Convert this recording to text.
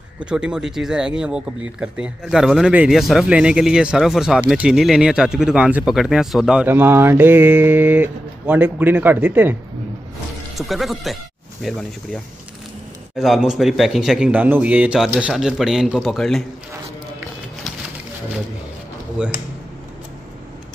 कुछ छोटी मोटी चीज़ें रह गई हैं, वो कंप्लीट करते हैं। घर वालों ने भेज दिया सर्फ लेने के लिए, सर्फ और साथ में चीनी लेनी है। चाचू की दुकान से पकड़ते हैं सौदा। टमाटे वो अंडे कुकड़ी ने काट देते हैं। चुप कर बे कुत्ते। मेहरबानी, शुक्रिया। ऑलमोस्ट मेरी पैकिंग शैकिंग डन हो गई है। ये चार्जर शार्जर पड़े हैं, इनको पकड़ लें। चलो जी, हुआ है।